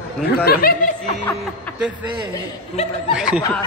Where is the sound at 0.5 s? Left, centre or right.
Left.